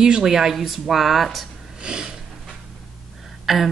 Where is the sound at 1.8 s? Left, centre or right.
Centre.